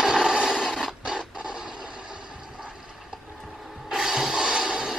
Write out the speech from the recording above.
(no speech)